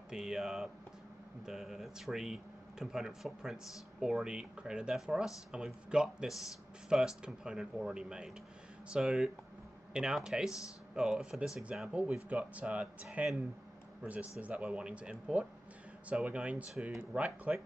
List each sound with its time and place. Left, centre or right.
0.1 s speech: centre